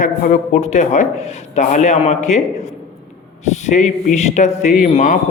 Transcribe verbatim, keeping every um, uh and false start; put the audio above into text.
ঠিকঠাকভাবে করতে হয়, তাহলে আমাকে সেই পিসটা সেই মাপ।